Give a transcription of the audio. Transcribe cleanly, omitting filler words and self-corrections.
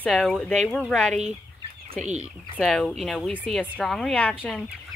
So they were ready to eat. So, you know, we see a strong reaction.